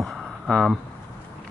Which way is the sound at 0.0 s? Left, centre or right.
Centre.